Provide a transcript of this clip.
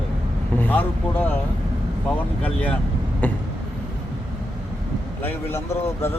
వారు కూడా పవన్ కళ్యాణ్. అలాగే వీళ్ళందరూ బ్రదర్స్.